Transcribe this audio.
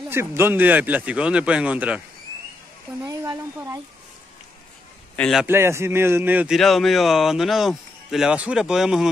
Sí, ¿dónde hay plástico? ¿Dónde puedes encontrar? Cuando hay balón por ahí. En la playa así medio tirado, medio abandonado, de la basura podemos encontrar.